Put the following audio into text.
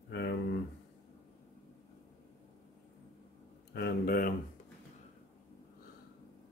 And